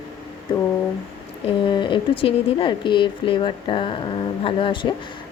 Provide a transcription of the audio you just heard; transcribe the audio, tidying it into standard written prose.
তো একটু চিনি দিলে আর কি এর ফ্লেভারটা ভালো আসে।